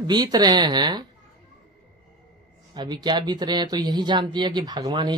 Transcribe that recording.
बीत रहे हैं, अभी क्या बीत रहे हैं तो यही जानती है कि भगवान ही।